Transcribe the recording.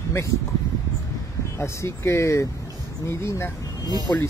México. Así que ni DINA ni policía.